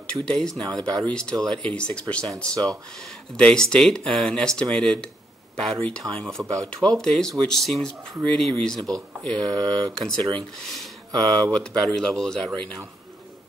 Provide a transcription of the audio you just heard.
2 days now. The battery is still at 86%. So they state an estimated battery time of about 12 days, which seems pretty reasonable considering what the battery level is at right now.